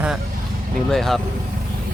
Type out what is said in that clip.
ฮะ นี่เลยครับ